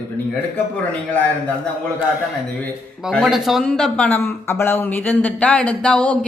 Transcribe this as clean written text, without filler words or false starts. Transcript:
இப்போ நீங்கள் எடுக்க போகிற நீங்களா இருந்தாலும் தான் உங்களுக்காக தான் நான் இந்த உங்களோட சொந்த பணம் அவ்வளவும் இருந்துட்டா எடுத்தா ஓகே.